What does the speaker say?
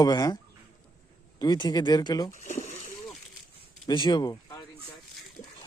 হবে, হ্যাঁ, 2 থেকে 1.5 কিলো বেশি হবো।